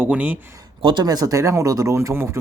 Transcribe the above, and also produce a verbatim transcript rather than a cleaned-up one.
고군이 고점에서 대량으로 들어온 종목 중.